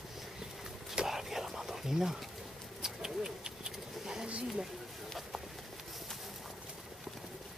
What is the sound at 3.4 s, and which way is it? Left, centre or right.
Vehicle, right.